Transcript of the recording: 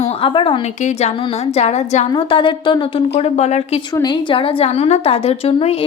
আবার অনেকেই জানো না। যারা জানো তাদের তো নতুন করে বলার কিছু নেই, যারা জানো না তাদের জন্যই।